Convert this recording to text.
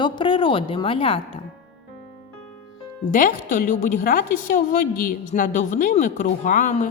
До природи, малята. Дехто любить гратися у воді з надувними кругами.